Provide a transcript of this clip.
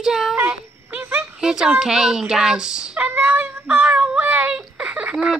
Down. Hey, we think It's okay, you guys. And now he's far away. No,